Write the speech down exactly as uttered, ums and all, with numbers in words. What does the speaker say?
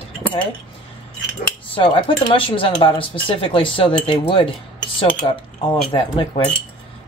Okay, so I put the mushrooms on the bottom specifically so that they would soak up all of that liquid.